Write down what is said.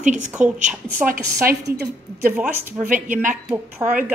I think it's called, it's like a safety device to prevent your MacBook Pro